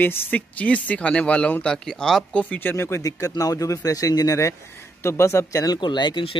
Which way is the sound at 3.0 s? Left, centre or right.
Left.